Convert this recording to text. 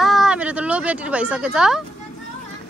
मेरो त लो ब्याट्री भइसकेछ।